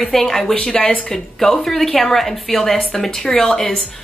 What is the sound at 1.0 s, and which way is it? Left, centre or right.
A woman's voice, centre.